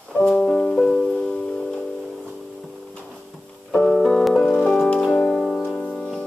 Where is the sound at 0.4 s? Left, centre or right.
Centre.